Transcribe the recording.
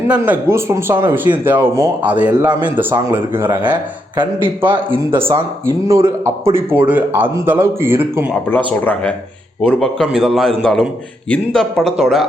என்னென்ன கூஸ்பம்ஸான விஷயம் தேவைமோ அதை எல்லாமே இந்த சாங்கில் இருக்குங்கிறாங்க. கண்டிப்பாக இந்த சாங் இன்னொரு அப்படி போடு அந்த அளவுக்கு இருக்கும் அப்படிலாம் சொல்கிறாங்க. ஒரு பக்கம் இதெல்லாம் இருந்தாலும் இந்த படத்தோட